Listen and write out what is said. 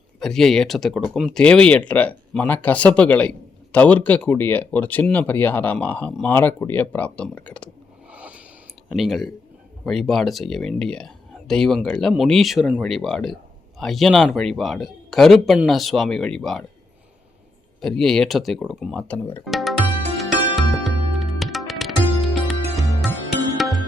பெரிய ஏற்றத்தை கொடுக்கும். தேவையற்ற மனக்கசப்புகளை தவிர்க்கக்கூடிய ஒரு சின்ன பரிகாரமாக மாறக்கூடிய பிராப்தம் இருக்கிறது. நீங்கள் வழிபாடு செய்ய வேண்டிய தெய்வங்களில் முனீஸ்வரன் வழிபாடு, ஐயனார் வழிபாடு, கருப்பண்ண சுவாமி வழிபாடு பெரிய ஏற்றத்தை கொடுக்கும் அத்தனை பேருக்கும்.